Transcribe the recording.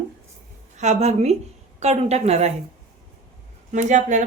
हा भाग मी काढून टाकणार आहे. म्हणजे आपल्याला.